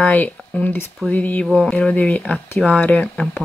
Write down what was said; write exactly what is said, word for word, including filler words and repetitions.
Hai un dispositivo e lo devi attivare, è un po'